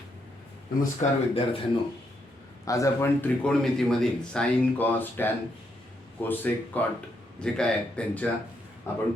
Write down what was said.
नमस्कार विद्यार्थ्यांनो, आज आपण त्रिकोणमितीमधील sine, cos, tan, cosec, cot जे काय आहेत त्यांच्या आपण.